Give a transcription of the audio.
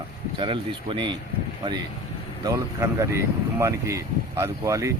చర్యలు తీసుకొని మరి దౌలత్ ఖాన్ గారి కుటుంబానికి ఆదుకోవాలి.